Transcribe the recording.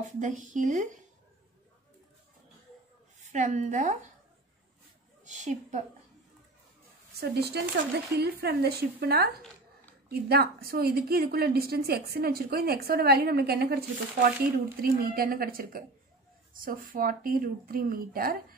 Of the hill from the ship. So distance of the hill from the shipனா இதுதான். So இதுக்கு இதுக்குள்ள distance எக்ஸ்னு வச்சிருக்கோம். இந்த எக்ஸோட வேல்யூ நம்மளுக்கு என்ன கிடச்சிருக்கு? 40 √3 மீட்டர்னு கிடச்சிருக்கு. So 40 √3 meter.